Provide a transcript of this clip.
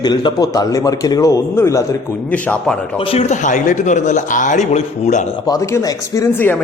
ബിൽഡപ്പോ തള്ളിമറിക്കലുകളോ ഒന്നുമില്ലാത്തൊരു കുഞ്ഞു ഷാപ്പാണ് കേട്ടോ. പക്ഷേ ഇവിടുത്തെ ഹൈലൈറ്റ് എന്ന് പറയുന്നത് നല്ല അടിപൊളി ഫുഡാണ്. അപ്പോൾ അതൊക്കെ ഒന്ന് എക്സ്പീരിയൻസ് ചെയ്യാൻ.